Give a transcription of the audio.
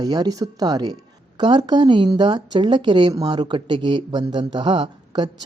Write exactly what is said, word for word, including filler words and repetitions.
ತಯಾರಿಸುತ್ತಾರೆ. ಕಾರ್ಖಾನೆಯಿಂದ ಚಳ್ಳಕೆರೆ ಮಾರುಕಟ್ಟೆಗೆ ಬಂದಂತಹ ಕಚ್ಚಾ.